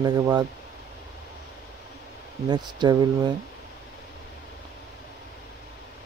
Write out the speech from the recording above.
के बाद next table में।